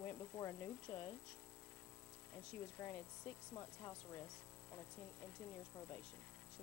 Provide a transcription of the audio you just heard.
Went before a new judge, and she was granted 6 months house arrest on 10 years probation. She